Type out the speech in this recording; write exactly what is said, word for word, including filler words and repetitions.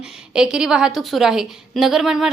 एकेरी वाहतूक सुरू आहे. नगर मनमाड.